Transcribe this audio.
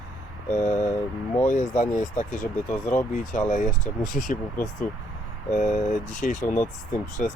Moje zdanie jest takie, żeby to zrobić, ale jeszcze muszę się po prostu dzisiejszą noc z tym.